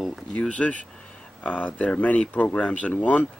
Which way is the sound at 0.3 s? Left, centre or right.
Left.